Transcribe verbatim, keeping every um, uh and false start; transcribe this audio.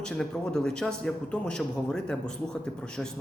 Не проводили час, як у тому, щоб говорити або слухати про щось.